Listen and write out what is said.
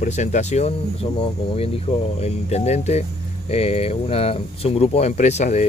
Presentación, somos, como bien dijo el intendente, es un grupo de empresas de